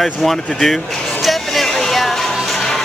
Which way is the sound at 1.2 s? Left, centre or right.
Centre.